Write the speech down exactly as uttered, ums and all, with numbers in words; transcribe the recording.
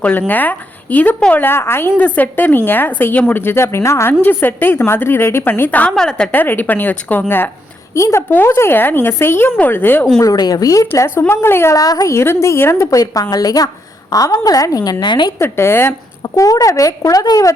கொள்ளுங்க. இது போல் ஐந்து செட்டு நீங்கள் செய்ய முடிஞ்சுது அப்படின்னா அஞ்சு செட்டு இது மாதிரி ரெடி பண்ணி தாம்பாளத்தட்டை ரெடி பண்ணி வச்சுக்கோங்க. இந்த பூஜையை நீங்கள் செய்யும் பொழுது உங்களுடைய வீட்டில் சுமங்கலிகளாக இருந்து இறந்து போயிருப்பாங்க இல்லையா, அவங்கள நீங்கள் நினைத்துட்டு கூடவே குலதெய்வ.